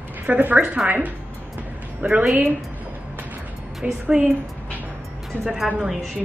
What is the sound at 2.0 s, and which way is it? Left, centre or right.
Speech, right.